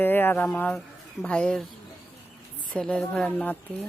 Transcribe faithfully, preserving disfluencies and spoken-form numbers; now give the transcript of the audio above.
আর আমার ভাইয়ের ছেলের ঘরের নাতি।